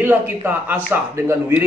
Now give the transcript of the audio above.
Bila kita asah dengan wirid.